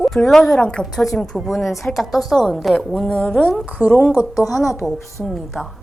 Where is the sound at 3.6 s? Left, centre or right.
Right.